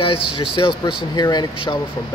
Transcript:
Guys, this is your salesperson here, Randy Kushaba from